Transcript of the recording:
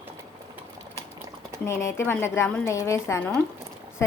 నేనైతే 100 గ్రాములు నెయ్యి వేసాను.